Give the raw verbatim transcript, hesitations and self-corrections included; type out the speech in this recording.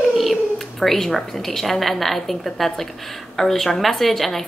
For Asian representation, and I think that that's like a really strong message, and I